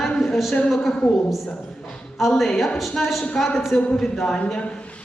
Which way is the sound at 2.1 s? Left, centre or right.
Centre.